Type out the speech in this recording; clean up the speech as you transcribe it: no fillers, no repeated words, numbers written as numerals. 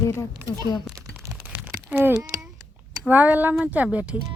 રાખતો કે એ વાવેલામાં ક્યાં બેઠી?